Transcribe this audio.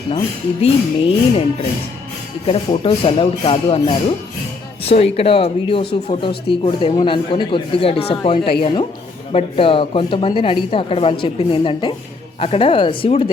ఇది main entrance. ఇక్కడ photos allowed కాదు అన్నారు. సో ఇక్కడ వీడియోస్, ఫొటోస్ తీయకూడదేమో అని అనుకొని కొద్దిగా డిసప్పాయింట్ అయ్యాను. బట్ కొంతమందిని అడిగితే అక్కడ వాళ్ళు చెప్పింది ఏంటంటే అక్కడ శివుడు.